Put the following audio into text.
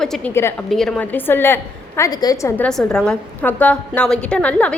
வச்சுட்டு நிற்கிற அப்படிங்கிற மாதிரி சொல்ல, அதுக்கு சந்திரா சொல்கிறாங்க, அக்கா நான் அவன்கிட்ட நல்லாவே